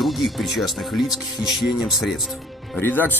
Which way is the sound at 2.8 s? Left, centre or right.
Left.